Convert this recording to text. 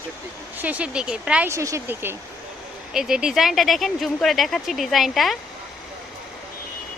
শেষের দিকে, প্রায় শেষের দিকে। এই যে ডিজাইনটা দেখেন, জুম করে দেখাচ্ছি ডিজাইনটা।